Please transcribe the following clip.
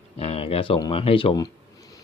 แกส่งมาให้ชม